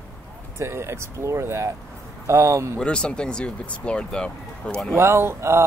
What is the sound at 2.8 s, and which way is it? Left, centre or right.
Speech, centre.